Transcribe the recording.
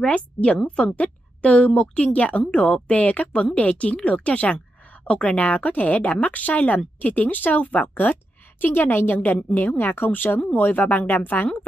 Press dẫn phân tích từ một chuyên gia Ấn Độ về các vấn đề chiến lược cho rằng Ukraine có thể đã mắc sai lầm khi tiến sâu vào Kursk. Chuyên gia này nhận định nếu Nga không sớm ngồi vào bàn đàm phán.